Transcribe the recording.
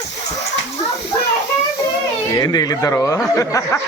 ఏంది వీళ్ళిద్దరు?